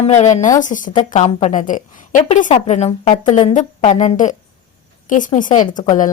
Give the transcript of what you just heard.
நம்மளோட நர்வ் சிஸ்டத்தை காம் பண்ணுது. எப்படி சாப்பிடணும்? 10லேருந்து 12 கிஸ்மிஸை எடுத்துக்கொள்ளலாம்.